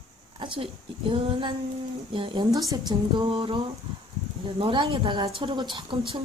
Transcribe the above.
아주 연한 연두색 정도로 노랑에다가 초록을 조금.